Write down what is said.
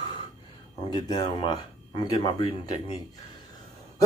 I'm gonna get down with my, I'm gonna get my breathing technique.